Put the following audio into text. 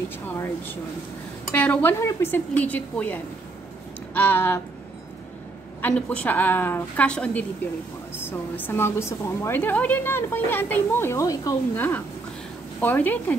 Charge yun. Pero 100% legit po yan. Ano po siya, cash on delivery po. So, sa mga gusto kong umorder, order na. Ano pang inaantay mo? Yo, ikaw nga. Order ka.